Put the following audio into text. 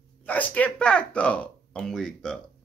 Let's get back, though. I'm weak, though.